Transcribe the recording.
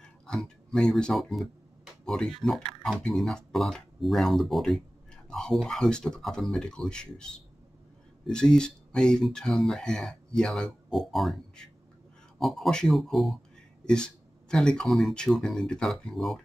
and may result in the body not pumping enough blood round the body, a whole host of other medical issues. The disease may even turn the hair yellow or orange. While kwashiorkor is fairly common in children in the developing world,